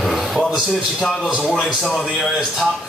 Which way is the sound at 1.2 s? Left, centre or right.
Centre.